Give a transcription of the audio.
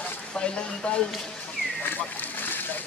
ទៅលឿនទៅ។